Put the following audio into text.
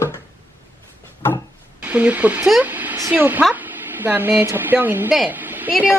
분유포트, 시우밥, 그 다음에 젖병인데 일회용.